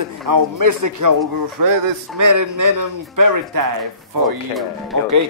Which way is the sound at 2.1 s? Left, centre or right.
Right.